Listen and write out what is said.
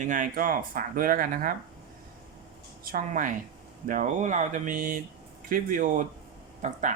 ยังไงก็ฝากด้วยแล้วกันนะครับ ช่องใหม่ เดี๋ยวเราจะมีคลิปวิดีโอ ต่าง